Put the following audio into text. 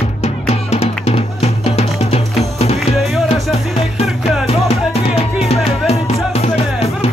Ide i Orašac, ide i Krk, dobre dvije ekipe, veličanstvene.